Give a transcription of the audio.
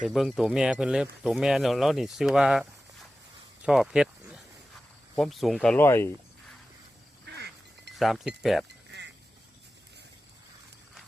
ไปเบิ่งตัวแม่เพิ่นเลยตัวแม่เนี่ยเรานี่ชื่อว่า ช่อเพชร ความสูงก็138